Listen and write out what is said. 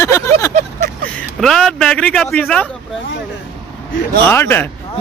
राहत बेकरी का pizza heart है।